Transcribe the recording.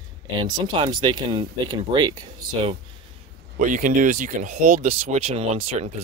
And sometimes they can break. So what you can do is you can hold the switch in one certain position.